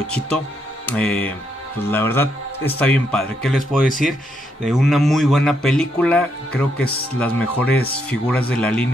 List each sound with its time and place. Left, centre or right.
0.0 s speech: centre